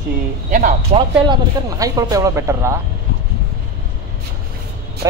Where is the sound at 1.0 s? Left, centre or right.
Centre.